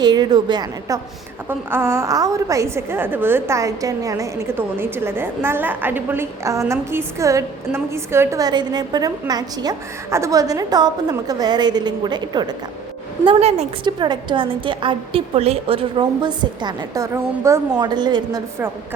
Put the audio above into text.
രൂപയാണ് കേട്ടോ. അപ്പം ആ ഒരു പൈസക്ക് അത് വേർത്തായിട്ട് തന്നെയാണ് എനിക്ക് തോന്നിയിട്ടുള്ളത്. നല്ല അടിപൊളി. നമുക്ക് ഈ സ്കേർട്ട് വേറെ ഇതിനെപ്പോഴും മാച്ച് ചെയ്യാം. അതുപോലെ തന്നെ ടോപ്പ് നമുക്ക് വേറെ ഏതിലും കൂടെ ഇട്ട് കൊടുക്കാം. നമ്മുടെ നെക്സ്റ്റ് പ്രൊഡക്റ്റ് വന്നിട്ട് അടിപൊളി ഒരു റോംബർ സെറ്റാണ് കേട്ടോ. റോംബർ മോഡലിൽ വരുന്നൊരു ഫ്രോക്കാണ്.